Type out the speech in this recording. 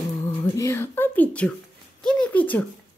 Oh, Pichu. Give me Pichu.